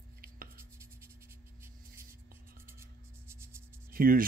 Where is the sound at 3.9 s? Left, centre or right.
Right.